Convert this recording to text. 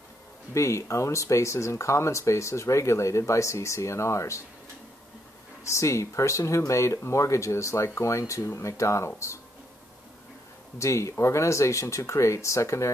B. Own spaces and common spaces regulated by CC&Rs. C. Person who made mortgages like going to McDonald's. D. Organization to create secondary